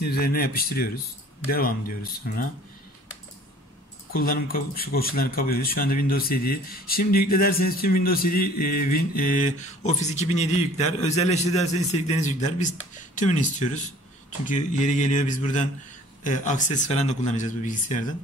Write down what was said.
Üzerine yapıştırıyoruz. Devam diyoruz sonra. Kullanım koşullarını kabul ediyoruz. Şu anda Windows 7'yi. Şimdi yükle derseniz tüm Windows 7, Office 2007'yi yükler. Özelleştir derseniz istediklerinizi yükler. Biz tümünü istiyoruz. Çünkü yeri geliyor biz buradan Access falan da kullanacağız bu bilgisayardan.